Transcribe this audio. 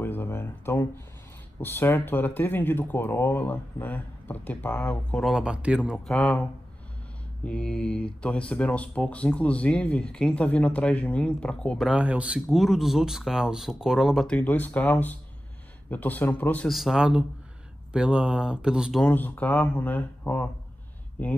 Coisa, velho. Então, o certo era ter vendido o Corolla, né? Pra ter pago, o Corolla bater o meu carro. E tô recebendo aos poucos. Inclusive, quem tá vindo atrás de mim pra cobrar é o seguro dos outros carros. O Corolla bateu em dois carros. Eu tô sendo processado pelos donos do carro, né? Ó, e